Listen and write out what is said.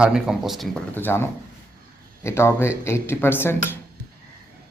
Vermi composting বলে, তো জানো। এটা হবে 80%।